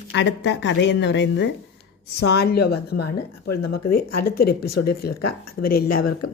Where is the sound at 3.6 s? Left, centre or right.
Left.